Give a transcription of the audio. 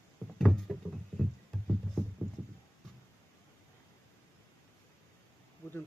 Будемо.